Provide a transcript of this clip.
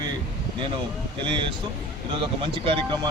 నేను తెలియజేస్తూ ఈరోజు ఒక మంచి కార్యక్రమాన్ని.